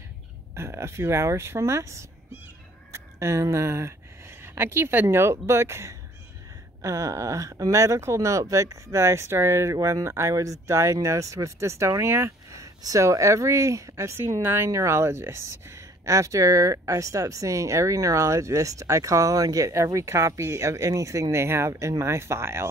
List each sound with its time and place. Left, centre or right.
0.6 s speech: right